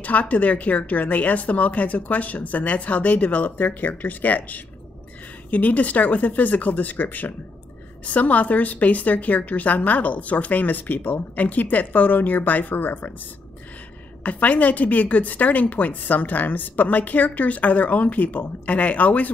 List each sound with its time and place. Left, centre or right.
0.0 s a woman's voice: left
14.2 s a woman's voice: left